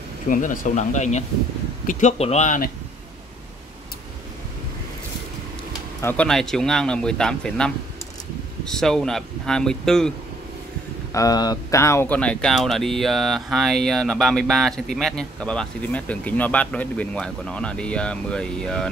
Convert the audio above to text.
Trung âm rất là sâu lắng các anh nhé. Kích thước của loa này, con này chiều ngang là 18,5, sâu là 24, cao con này cao là đi 2 là 33 cm nhé, cả 33 cm. Đường kính loa bát hết bên ngoài của nó là đi 10.